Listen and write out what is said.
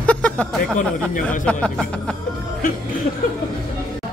내 건 어딨냐고 하셔가지고.